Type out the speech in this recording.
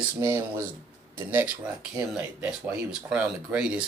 This man was the next Rakim Knight. That's why he was crowned the greatest.